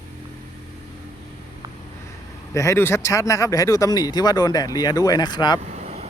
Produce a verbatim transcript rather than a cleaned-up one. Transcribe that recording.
เดี๋ยวให้ดูชัดๆนะครับ เดี๋ยวให้ดูตำหนิที่ว่าโดนแดดเลียด้วยนะครับ